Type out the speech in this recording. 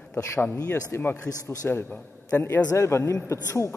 Das Scharnier ist immer Christus selber. Denn er selber nimmt Bezug.